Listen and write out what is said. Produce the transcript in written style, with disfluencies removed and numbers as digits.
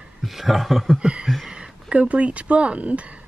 No. Go bleach blonde?